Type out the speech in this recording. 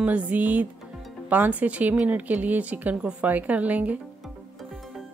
मज़ीद 5 से 6 मिनट के लिए चिकन को फ्राई कर लेंगे।